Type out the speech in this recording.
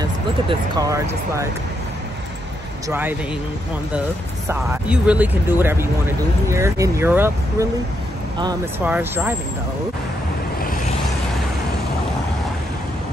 Look at this car just like driving on the side. You really can do whatever you want to do here in Europe, really, as far as driving goes.